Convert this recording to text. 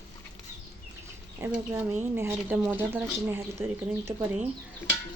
এভাবে আমি নেহারিটা মজাদার একটা নেহারি তৈরি করে নিতে পারি।